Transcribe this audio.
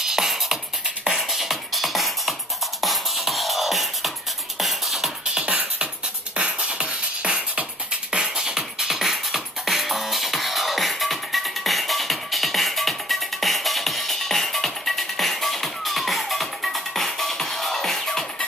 (no speech)